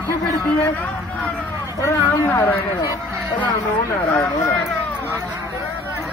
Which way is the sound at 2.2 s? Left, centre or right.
Left.